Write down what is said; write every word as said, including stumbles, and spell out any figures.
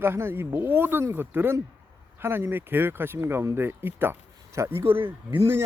하는 이 모든 것들은 하나님의 계획하심 가운데 있다. 자, 이거를 믿느냐?